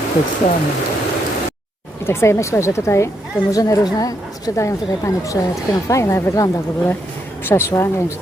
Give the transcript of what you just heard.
Tak samo. I tak sobie myślę, że tutaj te murzyny różne sprzedają tutaj pani przed chwilą. Fajne wygląda w ogóle. Przeszła, nie wiem, czy